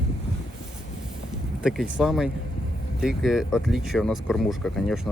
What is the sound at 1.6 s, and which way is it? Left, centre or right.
Speech, centre.